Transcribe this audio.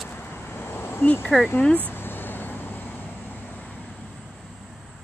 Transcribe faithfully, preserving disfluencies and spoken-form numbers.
Neat curtains.